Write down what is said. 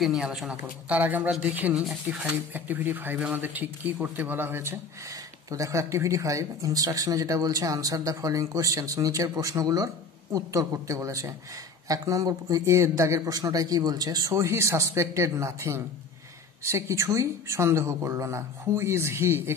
নিয়ে আলোচনা করব। তার আগে আমরা দেখে নিই অ্যাক্টিভিটি 5-এ আমাদের ঠিক কী করতে বলা হয়েছে। তো দেখো, অ্যাক্টিভিটি 5 ইনস্ট্রাকশনে যেটা বলছে, "Answer the following questions", নিচের প্রশ্নগুলোর উত্তর করতে বলেছে। 1 নম্বর এ দাগের প্রশ্নটাই কি বলছে? So he suspected nothing, সে কিছুই সন্দেহ করলো না। Who is he?